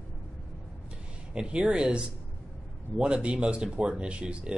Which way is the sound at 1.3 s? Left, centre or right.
Centre.